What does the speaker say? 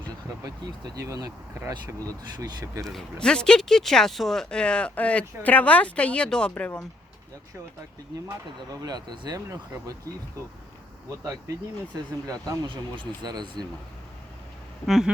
Вже хробаків, тоді вона краще буде швидше переробляти. За скільки часу трава стає добривом? Якщо отак піднімати, додати землю, хробаків, то отак підніметься земля, там уже можна зараз знімати. Угу.